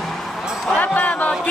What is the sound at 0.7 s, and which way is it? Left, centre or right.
Music, left.